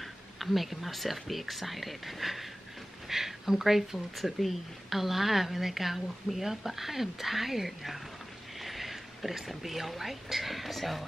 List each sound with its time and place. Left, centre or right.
0.0 s a woman's voice: centre